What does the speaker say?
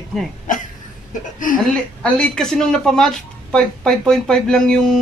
Niya eh. Ang liit kasi nung napamatch, 5.5 lang yung.